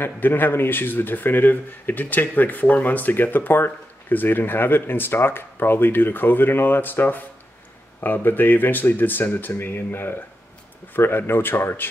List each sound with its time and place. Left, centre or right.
0.0 s speech: left